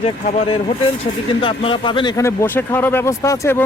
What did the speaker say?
যে খাবারের হোটেল সেটি কিন্তু আপনারা পাবেন। এখানে বসে খাওয়ারও ব্যবস্থা আছে এবং